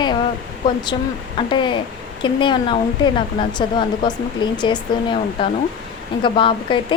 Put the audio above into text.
కొంచెం అంటే కింద ఏమన్నా ఉంటే నాకు నచ్చదు, అందుకోసం క్లీన్ చేస్తూనే ఉంటాను. ఇంకా బాబుకైతే.